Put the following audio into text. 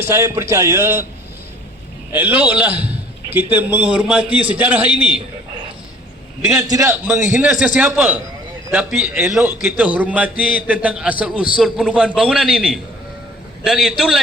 Saya percaya eloklah kita menghormati sejarah ini dengan tidak menghina sesiapa, tapi elok kita hormati tentang asal-usul penubuhan bangunan ini. Dan itulah.